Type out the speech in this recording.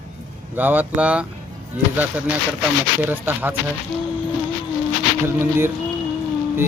गावातला ये जा करण्याकरता मुख्य रस्ता हाच आहे. विठ्ठल मंदिर ते.